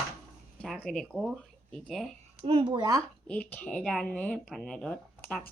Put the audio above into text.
자, 그리고 이제 이건 뭐야? 이 계란을 반으로 딱.